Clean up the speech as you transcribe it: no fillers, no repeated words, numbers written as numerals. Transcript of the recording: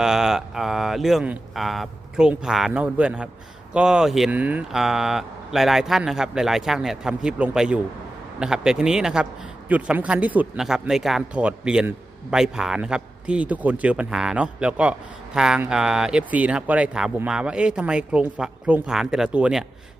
เรื่อง โครงผานเนาะเพื่อนๆนะครับ ก็เห็น หลายๆท่านนะครับ หลายๆช่างเนี่ยทำคลิปลงไปอยู่นะครับ แต่ทีนี้นะครับจุดสำคัญที่สุดนะครับในการถอดเปลี่ยนใบผานนะครับที่ทุกคนเจอปัญหาเนาะแล้วก็ทางFC นะครับก็ได้ถามผมมาว่าเอ๊ะทำไมโครงผานแต่ละตัวเนี่ย